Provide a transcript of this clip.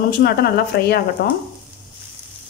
நிமிஷம் மட்டும் நல்லா ஃப்ரை ஆகட்டும்.